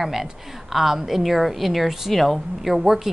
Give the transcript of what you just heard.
In your working.